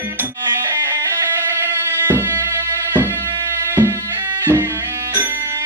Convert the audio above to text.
(no speech)